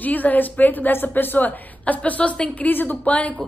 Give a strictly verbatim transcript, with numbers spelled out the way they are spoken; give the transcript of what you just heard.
Diz a respeito dessa pessoa. As pessoas têm crise do pânico.